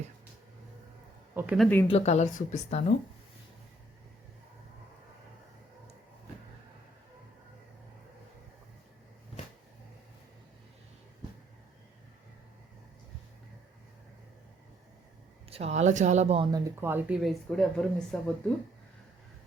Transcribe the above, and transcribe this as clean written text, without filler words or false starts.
ఓకేనా? దీంట్లో కలర్స్ చూపిస్తాను. చాలా చాలా బాగుందండి. క్వాలిటీ వైజ్ కూడా ఎవరు మిస్ అవ్వద్దు.